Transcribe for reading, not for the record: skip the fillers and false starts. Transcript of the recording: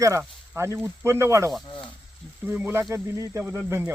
करा आणि उत्पन्न वाढवा. तुम्ही मुलाखत दिली त्याबद्दल धन्यवाद.